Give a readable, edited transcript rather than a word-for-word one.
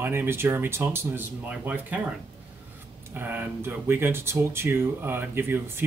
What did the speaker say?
My name is Jeremy Thompson, this is my wife Karen, and we're going to talk to you and give you a few